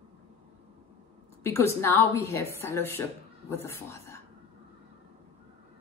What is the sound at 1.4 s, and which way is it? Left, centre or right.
A woman's voice, centre.